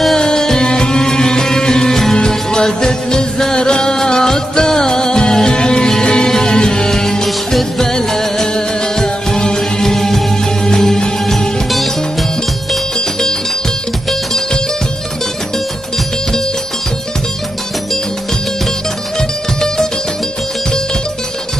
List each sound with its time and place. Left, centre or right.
0.2 s music: centre
11.7 s music: centre
19.1 s music: centre